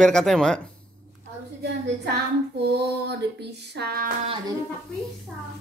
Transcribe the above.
Biar katanya, Mak. Harusnya jangan dicampur, dipisah. Jadi tak pisah.